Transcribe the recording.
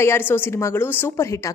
ತಯಾರಿಸೋ ಸಿನಿಮಾಗಳು super hit.